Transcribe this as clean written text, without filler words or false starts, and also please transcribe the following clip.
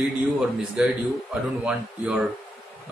You or misguide you. I don't want your